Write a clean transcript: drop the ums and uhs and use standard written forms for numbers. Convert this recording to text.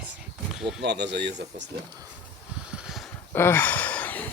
Вихлопна даже є запасна.